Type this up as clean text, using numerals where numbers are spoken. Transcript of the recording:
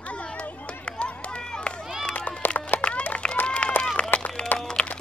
Dankjewel.